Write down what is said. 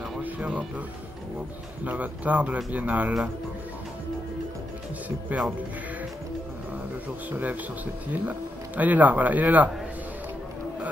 La recherche de l'avatar de la Biennale qui s'est perdu. Le jour se lève sur cette île. Ah, il est là, voilà, il est là.